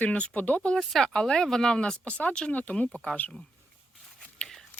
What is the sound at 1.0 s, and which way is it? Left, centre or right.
Speech, centre.